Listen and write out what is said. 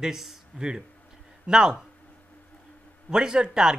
This video. Now, what is your target?